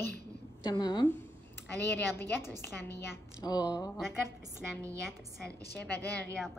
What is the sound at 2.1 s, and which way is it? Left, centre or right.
A woman's voice, centre.